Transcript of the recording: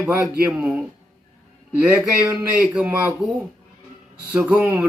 భాగ్యము లేకయున్న ఇక మాకు సుఖము.